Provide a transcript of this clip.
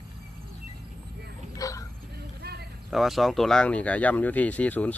แต่ว่าสองตัวล่างนี่ก็ย่ำอยู่ที่40